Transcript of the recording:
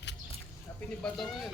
Sabi ni Badong yun.